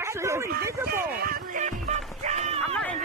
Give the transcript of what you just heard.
Actually invisible. I'm not.